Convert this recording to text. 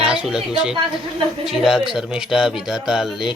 આ શું લખ્યું છે? ચિરાગ, શર્મિષ્ઠા, વિધાતા, લેખ.